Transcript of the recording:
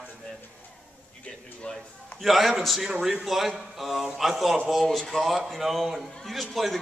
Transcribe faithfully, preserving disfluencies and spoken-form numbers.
And then you get new life. Yeah, I haven't seen a replay. Um, I thought a ball was caught, you know, and you just play the